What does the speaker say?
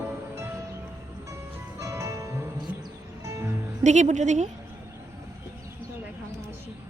দেখি বুটটা দেখি।